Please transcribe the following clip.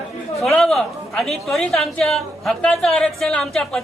सोडावं आणि त्वरित आमच्या हक्काचं आरक्षण आमच्या.